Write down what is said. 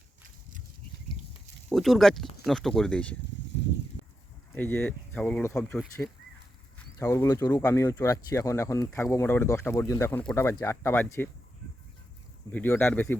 প্রচুর গাছ নষ্ট করে দিয়েছে। এই যে ছাগলগুলো সব চড়ছে, ছাগলগুলো চড়ুক, আমিও চড়াচ্ছি এখন। এখন থাকবো মোটামুটি 10টা পর্যন্ত। এখন কটা বাজছে? 8টা বাজছে। ভিডিওটা আর বেশি।